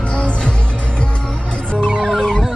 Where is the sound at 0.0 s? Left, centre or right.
Left.